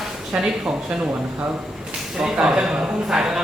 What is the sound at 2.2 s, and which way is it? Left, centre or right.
Speech, centre.